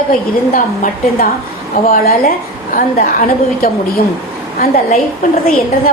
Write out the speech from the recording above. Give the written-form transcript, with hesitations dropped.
இருந்தால் மட்டும்தான் அவளால் அந்த அனுபவிக்க முடியும். அந்த லைஃப்ன்றது என்றதை.